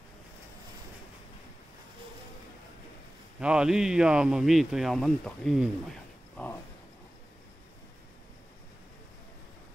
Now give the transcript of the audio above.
Ya Ali ya Mumit ya Muntakim ya Jabbar.